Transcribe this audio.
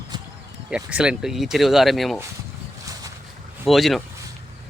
Excellent. ఈ చెరువు ద్వారా మేము భోజనం.